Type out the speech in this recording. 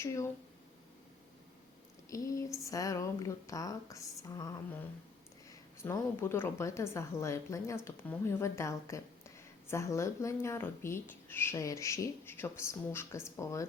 І все роблю так само. Знову буду робити заглиблення з допомогою виделки. Заглиблення робіть ширші, щоб смужки з повидлом.